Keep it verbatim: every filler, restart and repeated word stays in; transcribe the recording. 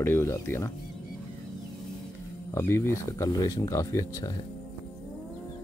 बड़े हो जाती है ना। अभी भी इसका कलरेशन काफ़ी अच्छा है।